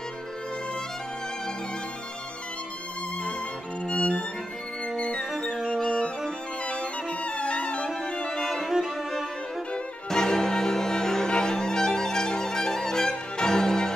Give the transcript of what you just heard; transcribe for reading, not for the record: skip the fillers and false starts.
(no speech)